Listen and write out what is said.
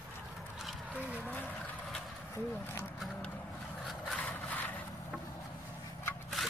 Tuh, ya, Bang. Iya, apa-apa.